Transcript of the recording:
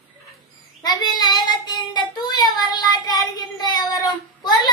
நபிகள் நாயகத்தின் இந்த தூய வரலாற்றை அறிகின்ற எவரும்.